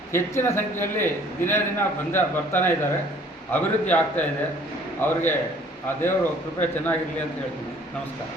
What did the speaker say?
ಹೆಚ್ಚಿನ ಸಂಖ್ಯೆಯಲ್ಲಿ ದಿನೇ ದಿನ ಬರ್ತಾನೆ ಇದ್ದಾರೆ. ಅಭಿವೃದ್ಧಿ ಆಗ್ತಾ ಇದೆ. ಅವರಿಗೆ ಆ ದೇವರು ಕೃಪೆ ಚೆನ್ನಾಗಿರಲಿ ಅಂತ ಹೇಳ್ತೀನಿ. ನಮಸ್ಕಾರ.